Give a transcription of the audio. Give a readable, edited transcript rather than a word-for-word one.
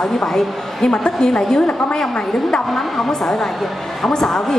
Như vậy. Nhưng mà tất nhiên là dưới là có mấy ông này đứng đông lắm, không có sợ là gì, không có sợ cái gì.